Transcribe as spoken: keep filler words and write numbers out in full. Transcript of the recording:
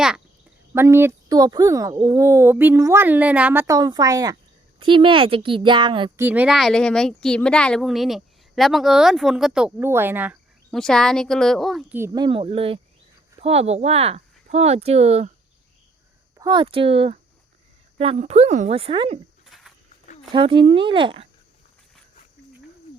มันมีตัวผึ้งอะโอ้โหบินว่อนเลยนะมาตอมไฟน่ะ ที่แม่จะกรีดยางอ่ะกรีดไม่ได้เลยเห็นไหมกรีดไม่ได้เลยพวกนี้นี่ แล้วบังเอิญฝนก็ตกด้วยนะเมื่อเช้านี้ก็เลย โอ้ยกรีดไม่หมดเลย พ่อบอกว่า พ่อเจอ พ่อเจอ รังผึ้งวะสั้น แถวที่นี่แหละ